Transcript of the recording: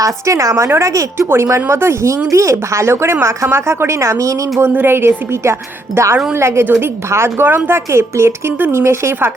লাস্টে নামানোর আগে একটু পরিমাণ মতো হিং দিয়ে ভালো করে মাখা মাখা করে নামিয়ে নিন বন্ধুরা। এই রেসিপিটা দারুণ লাগে। যদি ভাত গরম থাকে প্লেট কিন্তু নিমেষেই ফাঁকা।